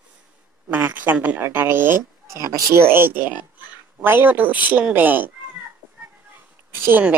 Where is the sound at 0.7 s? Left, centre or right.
Right.